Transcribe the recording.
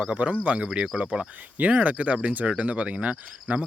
பார்க்க போகிறோம். வாங்க வீடியோக்குள்ளே போகலாம். என்ன நடக்குது அப்படின்னு சொல்லிட்டு வந்து பார்த்தீங்கன்னா, நம்ம